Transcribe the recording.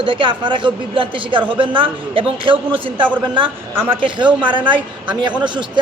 দেখে আপনারা কেউ বিভ্রান্তি শিকার হবেন না এবং কেউ কোনো চিন্তা করবেন না, আমাকে কেউ মারে নাই, আমি এখনো সুস্থ।